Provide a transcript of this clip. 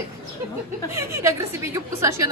Я говорю себе юбку сошью.